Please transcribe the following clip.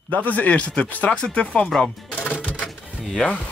Dat is de eerste tip. Straks een tip van Bram. Ja.